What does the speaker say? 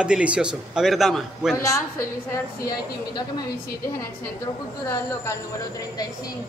Delicioso. A ver, dama, buenas. Hola, soy Luisa García y te invito a que me visites en el Centro Cultural Local número 35.